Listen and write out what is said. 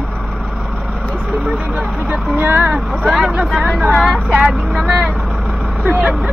May slippers Bigat-bigat niya. O, si Ading naman ha. Si Ading naman. Shin.